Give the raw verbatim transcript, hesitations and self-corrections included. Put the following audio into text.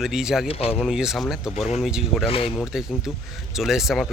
দিয়েছি আগে বর্মন মিউজিকের সামনে। তো বর্মন মিউজিক গোডাউনে এই মুহূর্তে কিন্তু চলে এসেছে আমার।